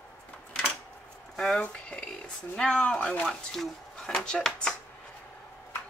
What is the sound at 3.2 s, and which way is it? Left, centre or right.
Speech, centre.